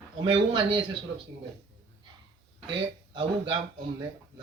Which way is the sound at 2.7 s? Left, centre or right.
Centre.